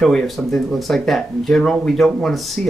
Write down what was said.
So we have something that looks like that. In general, we don't want to see